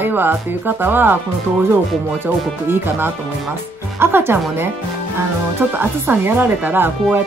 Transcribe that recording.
いわっていう方は、この東条湖おもちゃ王国いいかなと思います。赤ちゃんもね、ちょっと暑さにやられたら、こうやっ